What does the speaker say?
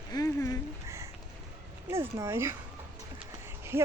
Угу. Не знаю. Я